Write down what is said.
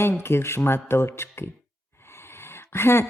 Маленьких шматочки.